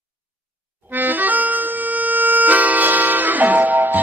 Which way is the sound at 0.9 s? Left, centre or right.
Right.